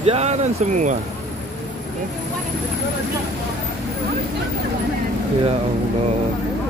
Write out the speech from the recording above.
Jalan semua. Ya Allah.